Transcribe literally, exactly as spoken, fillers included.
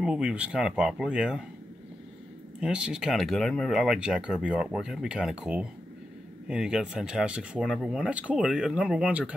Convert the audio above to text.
Movie was kind of popular, yeah. And it's, it's kind of good. I remember I like Jack Kirby artwork. That'd be kind of cool. And you got Fantastic Four number one. That's cool. Number ones are kind